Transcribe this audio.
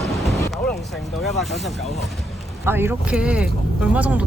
九龍城道199號。 아, 이렇게 얼마 정도?